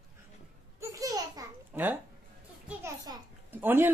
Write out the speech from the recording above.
किसके जैसा? है? किसके जैसा? ऑनियन।